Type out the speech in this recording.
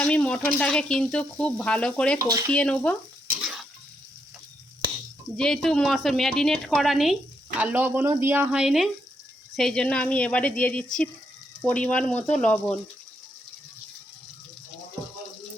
আমি মটনটাকে কিন্তু খুব ভালো করে কষিয়ে নেব। যেহেতু মশলা ম্যারিনেট করা নেই আর লবণও দেওয়া হয়নি, সেই জন্য আমি এবারে দিয়ে দিচ্ছি পরিমাণ মতো লবণ।